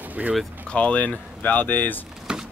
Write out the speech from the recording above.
We're here with Colin Valdez.